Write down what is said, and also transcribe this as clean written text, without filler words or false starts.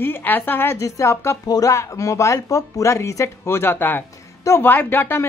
ही ऐसा है जिससे आपका पूरा मोबाइल को पूरा रीसेट हो जाता है। तो वाइप डाटा में।